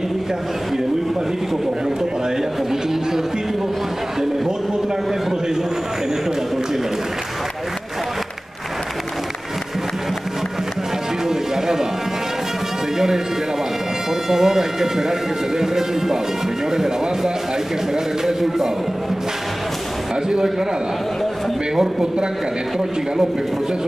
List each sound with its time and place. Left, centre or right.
11.2 s music: centre
14.3 s speech: centre